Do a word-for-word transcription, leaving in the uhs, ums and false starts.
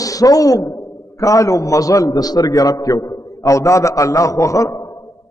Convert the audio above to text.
سو کالو مزل د سترګې رپ کې وکړ، او دا د الله خوښه.